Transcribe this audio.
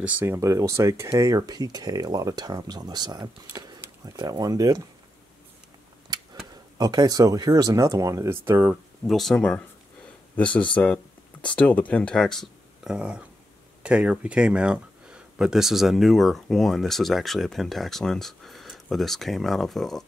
To see them, but it will say K or PK a lot of times on the side, like that one did. Okay, so here's another one. They're real similar. This is still the Pentax K or PK mount, but this is a newer one. This is actually a Pentax lens, but this came out of